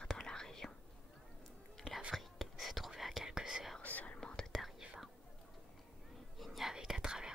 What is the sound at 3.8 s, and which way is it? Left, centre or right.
Whispering, left.